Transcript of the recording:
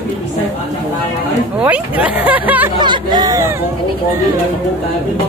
Oy!